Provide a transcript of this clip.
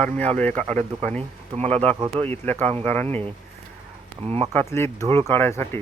मी आलो एका अडत दुकानी, तुम्हाला दाखवतो इथल्या कामगारांनी मकातली धूळ काढायसाठी.